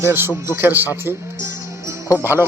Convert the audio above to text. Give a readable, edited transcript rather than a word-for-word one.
সুখ দুঃখের সাথী, খুব ভালো।